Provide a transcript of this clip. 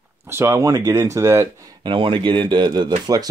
So I want to get into that, and I want to get into the